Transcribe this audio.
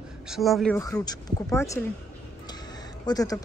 Шаловливых ручек покупателей. Вот это.